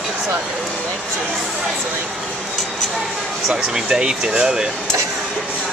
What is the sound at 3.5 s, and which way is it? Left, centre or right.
Speech, centre.